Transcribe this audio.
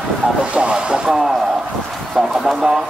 ไปจอดแล้วก็ บอกกับน้องๆ